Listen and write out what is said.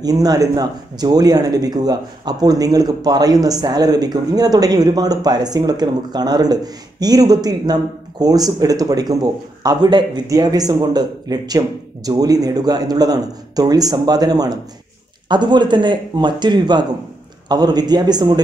ഇന്നാലിന്ന ജോലിയാണ് ലഭിക്കുക, അപ്പോൾ നിങ്ങൾക്ക് പറയുന്ന സാലറി ലഭിക്കും, ഇങ്ങനെ തുടങ്ങി ഒരുപാട് പരസ്യങ്ങളൊക്കെ നമുക്ക് കാണാറുണ്ട്. ഈ രൂപത്തിൽ നാം കോഴ്സ് എടുത്ത് പഠിക്കുമ്പോൾ അവിടെ വിദ്യാഭ്യാസം കൊണ്ട് ലക്ഷ്യം ജോലി നേടുക എന്നുള്ളതാണ്, തൊഴിൽ സമ്പാദനമാണ്. അതുപോലെ തന്നെ മറ്റൊരു വിഭാഗം, അവർ വിദ്യാഭ്യാസം കൊണ്ട്